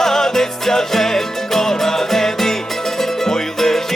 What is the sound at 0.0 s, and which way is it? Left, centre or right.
Music, centre.